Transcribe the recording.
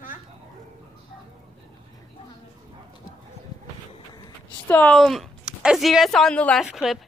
So, as you guys saw in the last clip,